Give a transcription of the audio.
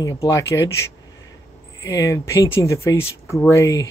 A black edge and painting the face gray.